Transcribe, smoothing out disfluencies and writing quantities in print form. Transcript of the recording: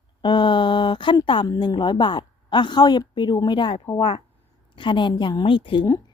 ขั้นต่ำ100 บาท อ่ะเข้าไปดูไม่ได้เพราะว่า คะแนนยังไม่ถึง